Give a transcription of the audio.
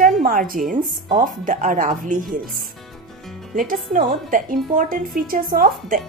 Margins of the Aravalli Hills. Let us know the important features of the